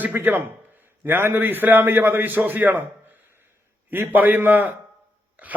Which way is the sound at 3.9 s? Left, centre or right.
Right.